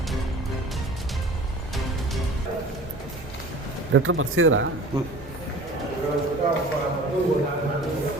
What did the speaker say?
Letter ಬರ್ಸಿದ್ರಾ?